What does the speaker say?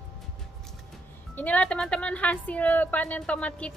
Inilah teman-teman hasil panen tomat kita.